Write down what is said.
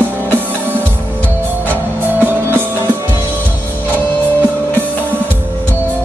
(no speech)